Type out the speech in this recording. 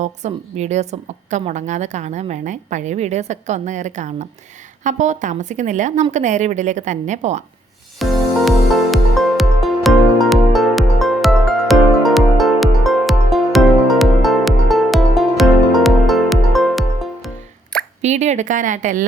വ്ളോഗ്സും വീഡിയോസും ഒക്കെ മുടങ്ങാതെ കാണുകയും വേണേ. പഴയ വീഡിയോസൊക്കെ ഒന്ന് കയറി കാണണം. അപ്പോൾ താമസിക്കുന്നില്ല, നമുക്ക് നേരെ വീഡിയോയിലേക്ക് തന്നെ പോവാം. വീഡിയോ എടുക്കാനായിട്ട്.